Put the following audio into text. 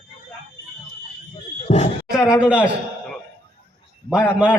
Ranu Das.